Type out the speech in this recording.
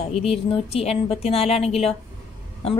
ഇത് 284 ആണെങ്കിലോ നമ്മൾ